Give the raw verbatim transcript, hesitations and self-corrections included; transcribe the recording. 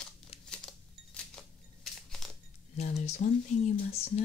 Now there's one thing you must know.